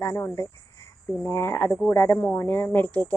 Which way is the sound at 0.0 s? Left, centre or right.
Left.